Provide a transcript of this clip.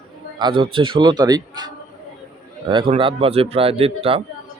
আজ হচ্ছে 16 তারিখ, এখন রাত বাজে প্রায় 1:30।